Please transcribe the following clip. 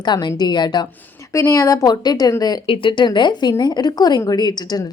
Comment ചെയ്യുക കേട്ടോ. പിന്നെ ഞാൻ അതാ പൊട്ടിട്ടുണ്ട് ഇട്ടിട്ടുണ്ട്. പിന്നെ ഒരു കുറിയും കൂടി ഇട്ടിട്ടുണ്ട്.